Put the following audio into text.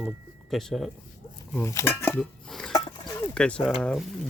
Kaysa.